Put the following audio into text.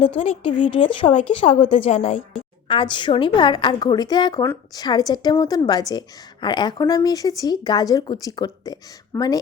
নতুন একটি ভিডিওতে সবাইকে স্বাগত জানাই। আজ শনিবার আর ঘড়িতে এখন 4:30 মতন বাজে। আর এখন আমি এসেছি গাজর কুচি করতে। মানে।